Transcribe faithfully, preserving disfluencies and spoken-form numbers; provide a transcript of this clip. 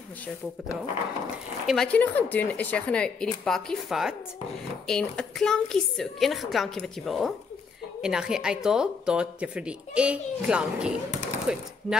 Dis jou Paw Patrol. En wat jy nou gaan doen is jy gaan nou hierdie bakkie vat en 'n klankie soek, enige klankie wat jy wil. En dan gaan jy uithaal daar juffrou die E klankie. Goed. Nou.